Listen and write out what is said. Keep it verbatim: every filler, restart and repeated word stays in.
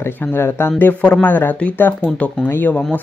Región de Latam de forma gratuita. Junto con ello vamos